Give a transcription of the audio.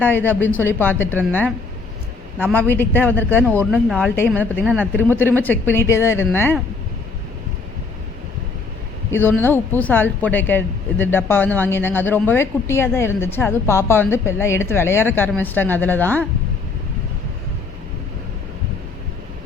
இது அப்படின்னு சொல்லி பார்த்துட்டு இருந்தேன். நம்ம வீட்டுக்கு தான் வந்திருக்காருன்னு ஒன்றுக்கு 4 டைம் வந்து பார்த்திங்கன்னா நான் திரும்ப திரும்ப செக் பண்ணிகிட்டே தான் இருந்தேன். இது ஒன்று தான் உப்பு சால்ட் போட்டு வைக்க இது டப்பா வந்து வாங்கியிருந்தாங்க. அது ரொம்பவே குட்டியாக தான் இருந்துச்சு. அதுவும் பாப்பா வந்து இப்போ எல்லாம் எடுத்து விளையாடக்க ஆரம்பிச்சிட்டாங்க அதில் தான்.